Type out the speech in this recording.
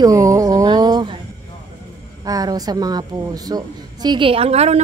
Oo. Araw sa mga puso. Sige, ang araw ng